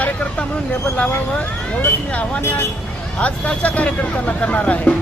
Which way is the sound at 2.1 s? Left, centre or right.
Left.